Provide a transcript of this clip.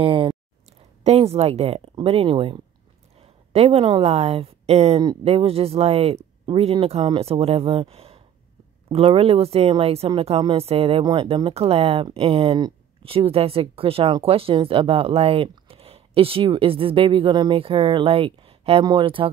And things like that. But anyway, they went on live and they was just like reading the comments or whatever. Glorilla was saying like some of the comments said they want them to collab, and she was asking Chrisean questions about like, is this baby gonna make her like have more to talk